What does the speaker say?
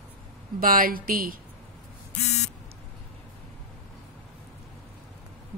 बाल्टी।